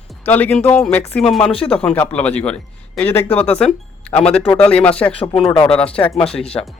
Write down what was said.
তাহলে কিন্তু ম্যাক্সিমাম মানুষই তখন ঘাপলাবাজি করে। এই যে দেখতে পাচ্ছেন আমাদের টোটাল এই মাসে 115টা অর্ডার আসছে, এক মাসের হিসাব।